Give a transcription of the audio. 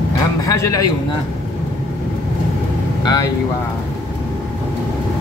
اهم حاجة العيون. ها أيوه.